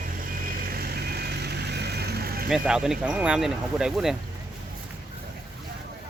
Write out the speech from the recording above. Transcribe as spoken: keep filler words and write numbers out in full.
แม่สาวตัวนี้ขังงามเนี่ยของผู้ใดผู้เนี่ย